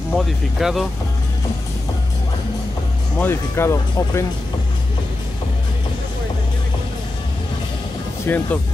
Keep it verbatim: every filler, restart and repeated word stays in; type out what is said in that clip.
Modificado, modificado Open, ciento.